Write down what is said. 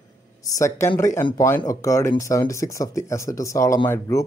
Secondary endpoint occurred in 76 of the acetazolamide group.